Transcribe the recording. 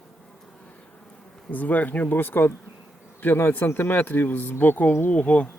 З верхнього бруска 15 см, з бокового.